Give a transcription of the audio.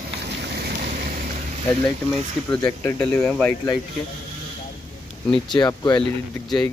Headlight में इसकी projector डले हुए हैं वाइट लाइट के। नीचे आपको एलईडी दिख जाएगी।